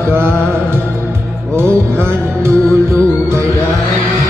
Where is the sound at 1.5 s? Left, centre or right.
Right.